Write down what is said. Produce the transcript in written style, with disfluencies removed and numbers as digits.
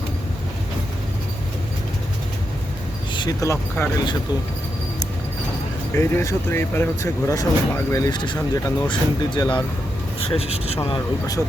Shitalakshya rail সেতু। এই rail সেতুর এই পারে হচ্ছে ঘোড়াশাল bug rail station, যেটা নরসিংদী জেলার শেষ স্টেশন, আর ওই পাশে।